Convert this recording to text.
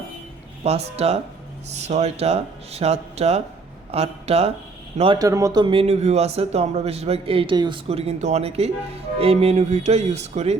5টা, 6টা, 7টা, 8টা, 9টার মতো মেনু ভিউ আছে। তো আমরা বেশিরভাগ এইটা ইউজ করি, কিন্তু অনেকেই এই মেনু ভিউটা ইউজ করি।